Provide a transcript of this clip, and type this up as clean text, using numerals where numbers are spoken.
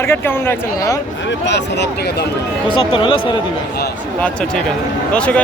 Target কেমন রাখছেন ভাইয়া? আমি 5,000 টাকা দাম। 75 হলে ছেড়ে দিবেন। আচ্ছা ঠিক আছে দর্শক।